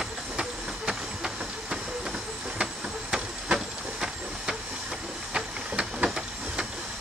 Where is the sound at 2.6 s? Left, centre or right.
Centre.